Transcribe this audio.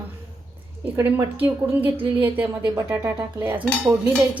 इकडे मटकी उकडून घेतलेली आहे, त्यामध्ये बटाटा टाकला आहे, अजून फोडणी द्यायची.